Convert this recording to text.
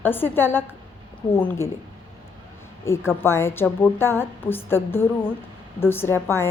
असे त्याला होऊन गेले. एका पायाच्या बोटात पुस्तक धरून दुसऱ्या पाया.